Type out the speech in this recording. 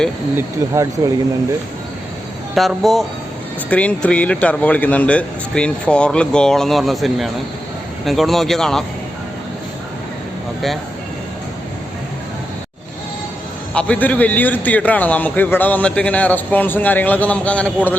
Little hertz കളിക്കുന്നുണ്ട്. Turbo screen 3-ൽ turbo കളിക്കുന്നുണ്ട്. Screen 4-ൽ goal എന്ന് പറഞ്ഞ സിനിമയാണ്. നിങ്ങൾക്കവിടെ നോക്കിയാൽ കാണാം. ഓക്കെ, അപ്പോൾ ഇതൊരു വലിയൊരു തിയേറ്ററാണ്. നമുക്ക് ഇവിടെ വന്നിട്ട് ഇങ്ങനെ റെസ്പോൺസും കാര്യങ്ങളൊക്കെ നമുക്ക് അങ്ങനെ കൂടുതൽ.